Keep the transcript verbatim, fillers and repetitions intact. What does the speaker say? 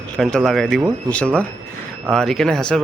ফ্যানটা লাগাই দিব ইনশাল্লাহ। আর এখানে হ্যাচার।